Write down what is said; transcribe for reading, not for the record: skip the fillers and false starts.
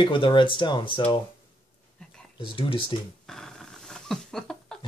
With the red stone, so Okay. Let's do this thing.